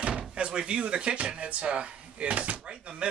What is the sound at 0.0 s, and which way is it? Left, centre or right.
Speech, centre.